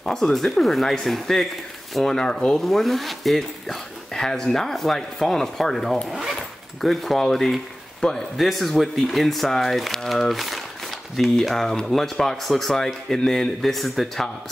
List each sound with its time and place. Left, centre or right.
0.0 s speech: centre
8.4 s speech: centre
11.5 s speech: centre